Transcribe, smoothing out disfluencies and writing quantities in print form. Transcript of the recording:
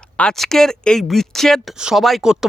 আজকের এই বিচ্ছেদ সবাই করতে।